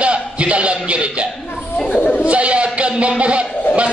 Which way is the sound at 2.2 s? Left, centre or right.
Right.